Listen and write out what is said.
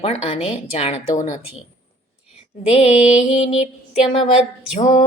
પણ આને જાણતો નથી. દેહી નિત્યમવધ્યો.